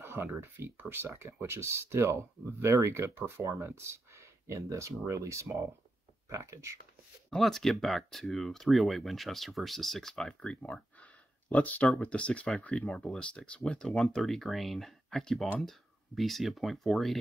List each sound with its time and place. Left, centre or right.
0.0 s speech: right
7.2 s speech: centre